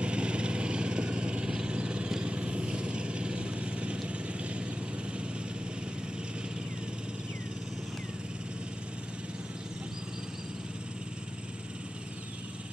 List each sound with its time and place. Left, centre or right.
0.0 s vehicle: right